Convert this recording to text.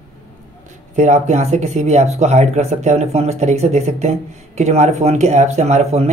फिर आपको यहाँ से किसी भी ऐप्स को हाइड कर सकते हैं अपने फ़ोन में। इस तरीके से देख सकते हैं कि जो हमारे फ़ोन के ऐप्स है हमारे फ़ोन में।